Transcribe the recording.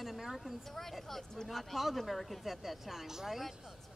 Americans were not called Americans at that time, right?